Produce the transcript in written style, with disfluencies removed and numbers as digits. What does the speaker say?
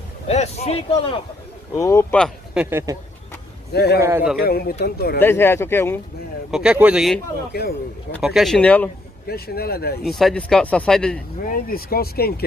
É 5 a lâmpada. Opa! R$10 qualquer um, botando dourado. R$10 qualquer um. É, qualquer coisa aqui. Qualquer um. Qualquer chinelo. Qualquer chinelo é 10. Não sai descalço, só sai de... Vem descalço quem quer.